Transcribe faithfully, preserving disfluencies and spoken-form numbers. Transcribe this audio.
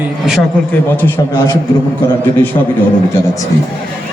সকলকে মঞ্চের সামনে আসন গ্রহণ করার জন্য সবিনয় অনুরোধ জানাচ্ছি।